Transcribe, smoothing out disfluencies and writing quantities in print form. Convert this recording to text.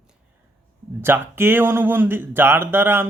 যাকে অনুবন্ধী, যার দ্বারা আমি।